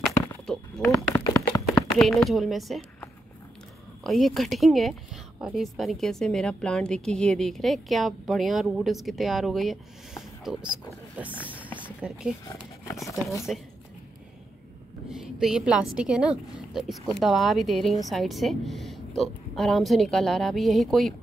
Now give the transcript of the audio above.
तो वो drainage whole में से, और ये कटिंग है। और इस तरीके से मेरा प्लांट देखिए, ये देख रहे हैं क्या बढ़िया रूट इसकी तैयार हो गई है। तो इसको बस ऐसे करके इस तरह से, तो ये प्लास्टिक है ना, तो इसको दबा भी दे रही हूँ साइड से, तो आराम से निकल आ रहा है। अभी यही कोई।